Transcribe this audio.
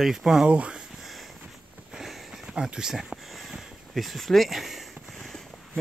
J'arrive pas en haut en toussant. Essoufflé.